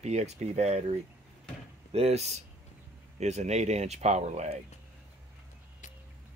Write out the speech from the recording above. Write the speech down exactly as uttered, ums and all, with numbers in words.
P X P battery. This is an eight inch power lag.